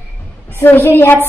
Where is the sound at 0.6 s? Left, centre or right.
Left.